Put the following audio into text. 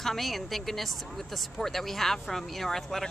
Coming, and thank goodness with the support that we have from our athletic